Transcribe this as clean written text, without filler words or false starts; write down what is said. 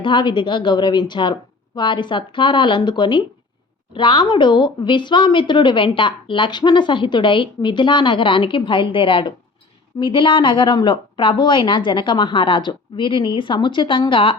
యథావిధిగా గౌరవించారు. వారి సత్కారాలు అందుకొని రాముడు విశ్వామిత్రుడి వెంట లక్ష్మణ సహితుడై మిథిలా నగరానికి బయలుదేరాడు. మిథిలా నగరంలో ప్రభువైన జనక మహారాజు వీరిని సముచితంగా